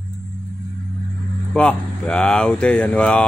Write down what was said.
Wah, baute yen kaya.